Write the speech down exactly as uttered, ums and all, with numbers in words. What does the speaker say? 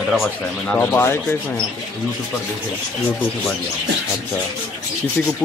हैदराबाद से है मैं। तो आप आए कैसे हैं यहाँ पे? यूट्यूब पर देखे। यूट्यूब के बाद। अच्छा, किसी को।